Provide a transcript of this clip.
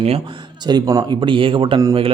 சரி பண்ணும். இப்படி ஏகப்பட்ட நன்மைகளை.